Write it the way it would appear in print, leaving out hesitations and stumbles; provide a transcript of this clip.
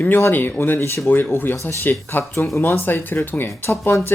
김요한이 오는 25일 오후 6시 각종 음원 사이트를 통해 첫 번째